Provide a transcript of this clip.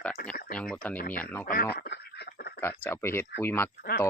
ก็ยังบ่ทันได้เมี้ยนเนาะครับเนาะ ก็จะเอาไปเฮ็ดปุ๋ยหมักต่